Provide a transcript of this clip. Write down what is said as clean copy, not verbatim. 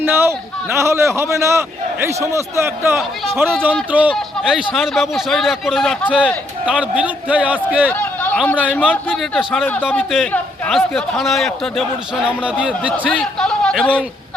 নাও, না হলে হবে না। এই সমস্ত একটা ষড়যন্ত্র এই সার ব্যবসায়ীরা করে যাচ্ছে। তার বিরুদ্ধে আজকে আমরা এমআরপি রেটে সারের দাবিতে আজকে থানায় একটা ডেপুটেশন আমরা দিয়ে দিচ্ছি এবং।